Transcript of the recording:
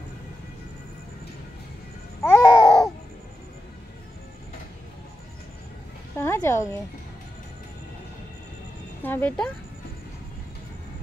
कहाँ जाओगे? हाँ बेटा।